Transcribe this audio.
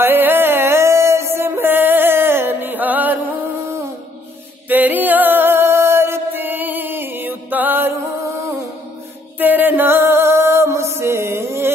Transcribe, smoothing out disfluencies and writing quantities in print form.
ऐसे मैं निहारूं, तेरी आरती उतारूं, तेरे नाम से।